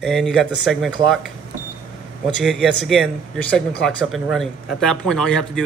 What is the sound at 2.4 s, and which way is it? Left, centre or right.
Speech, centre.